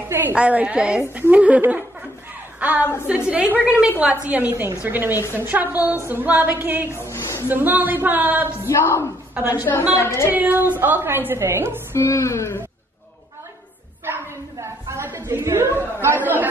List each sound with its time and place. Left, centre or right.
0.3 s a woman's voice: centre
6.9 s a woman's voice: left
7.4 s speech: right
8.5 s speech: left
9.3 s a woman's voice: right
9.9 s speech: left
10.3 s speech: right
11.9 s speech: left
14.0 s a sound: right
15.1 s chatter: right